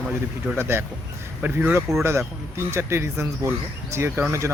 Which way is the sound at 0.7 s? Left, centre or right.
Right.